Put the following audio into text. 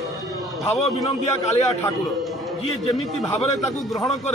ଭାବ ବିନନ୍ଦିଆ କାଳିଆ ଠାକୁର, ଯିଏ ଯେମିତି ଭାବରେ ତାକୁ ଗ୍ରହଣ କରେ।